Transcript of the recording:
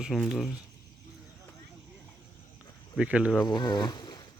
সুন্দর বিকেলের আবহাওয়া।